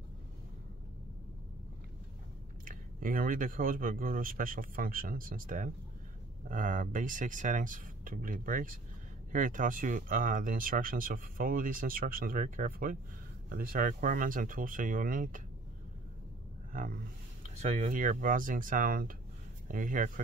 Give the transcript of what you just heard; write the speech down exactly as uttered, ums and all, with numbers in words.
You can read the codes, but go to special functions instead. Uh, basic settings to bleed brakes. Here it tells you uh, the instructions, so follow these instructions very carefully. Uh, these are requirements and tools that you'll need. Um, so you'll hear a buzzing sound, and you hear a click.